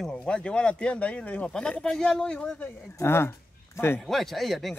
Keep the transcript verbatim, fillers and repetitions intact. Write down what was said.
Llegó a la tienda ahí y le dijo, ¿para comprar hielo, hijo? Ese, en Cuba. Ajá, sí. Güecha, ella, venga.